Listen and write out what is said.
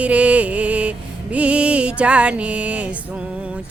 રે, બીજાને શું?